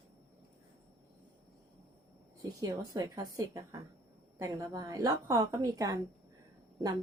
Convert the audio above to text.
สีเขียวก็สวยคลาสสิกอะค่ะ แต่งระบาย รอบคอก็มีการ นำ